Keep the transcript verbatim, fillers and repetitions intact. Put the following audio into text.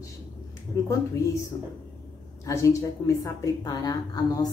Enquanto isso, a gente vai começar a preparar a nossa